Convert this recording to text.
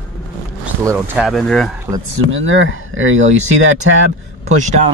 Just a little tab in there. Let's zoom in there. There you go. You see that tab? Push down.